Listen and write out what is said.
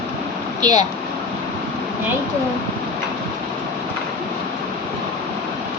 কে? এই তো।